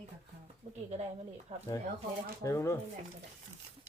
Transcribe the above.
เมื่อกี้ก็ได้มะลิพับ เอาของ เอาของ เดี๋ยวลองดู แม่ก็ได้.